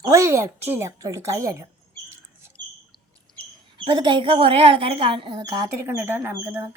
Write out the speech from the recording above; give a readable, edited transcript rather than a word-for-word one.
ഒരു രക്ഷയില്ല, എടുക്കാൻ ചേട്ടാ. അപ്പോൾ ഇത് കഴിക്കാൻ കുറേ ആൾക്കാർ കാത്തിരിക്കുന്നുണ്ട് കേട്ടോ. നമുക്കിത്.